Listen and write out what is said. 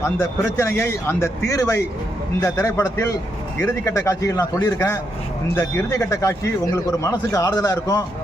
அந்த பிரச்சனையை, அந்த தீர்வை இந்த திரைப்படத்தில் இறுதிக்கட்ட காட்சிகள் நான் சொல்லியிருக்கேன். இந்த இறுதிக்கட்ட காட்சி உங்களுக்கு ஒரு மனசுக்கு ஆறுதலாக இருக்கும்.